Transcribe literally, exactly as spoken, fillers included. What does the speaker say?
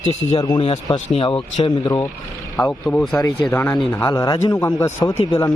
પચીસ હજાર ગુણી આસપાસની આવક છે મિત્રો. આવક તો બહુ સારી છે ધાણાની. હાલ હરાજીનું કામકાજ સૌથી પહેલાં.